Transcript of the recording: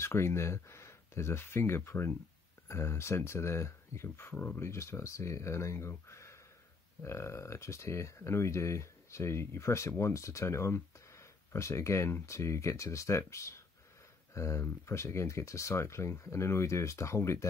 Screen there, there's a fingerprint sensor there. You can probably just about see it at an angle, just here. And all you do, so you press it once to turn it on, press it again to get to the steps, press it again to get to cycling, and then all you do is to hold it down.